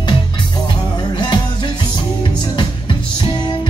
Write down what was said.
Heart has its seasons, its.